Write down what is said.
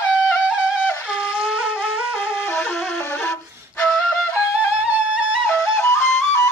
(no speech)